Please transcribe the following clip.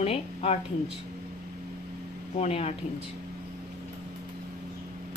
7.75 inch, 7.75 inch.